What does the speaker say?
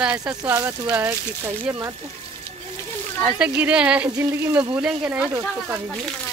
ऐसा स्वागत हुआ है कि कहिए मत, ऐसे गिरे हैं, जिंदगी में भूलेंगे नहीं दोस्तों कभी भी।